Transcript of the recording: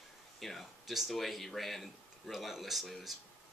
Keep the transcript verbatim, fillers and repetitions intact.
You know, just the way he ran relentlessly was.